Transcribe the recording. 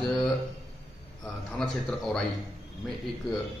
थाना क्षेत्र औराई में एक